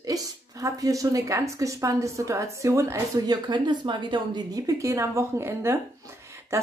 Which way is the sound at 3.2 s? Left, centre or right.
Right.